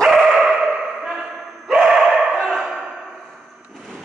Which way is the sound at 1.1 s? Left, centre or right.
Centre.